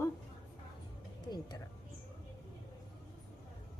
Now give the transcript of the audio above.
ಈ ಥರ.